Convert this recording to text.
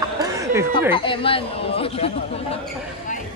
Okay. Eman, oh.